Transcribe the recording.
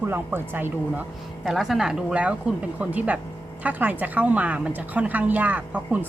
คุณลองเปิดใจดูเนาะแต่ลักษณะดูแล้วคุณเป็นคนที่แบบถ้าใครจะเข้ามามันจะค่อนข้างยาก เพราะคุณ